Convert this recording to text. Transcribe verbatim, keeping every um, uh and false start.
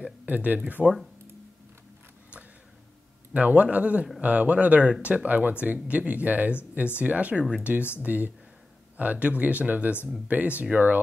it did before. Now, one other, uh, one other tip I want to give you guys is to actually reduce the uh, duplication of this base U R L.